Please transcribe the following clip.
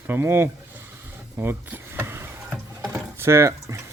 Тому от це.